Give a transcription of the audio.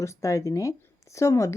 ತೋರಿಸ್ತಾ ಇದ್ದೀನಿ. ಸೊ ಮೊದಲು.